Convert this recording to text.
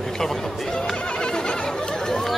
Det är klart man kan det.